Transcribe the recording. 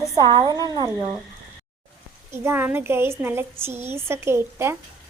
സാധനം എന്നറിയോ? ഇതാണ് ഗൈസ്, നല്ല ചീസൊക്കെ ഇട്ട്.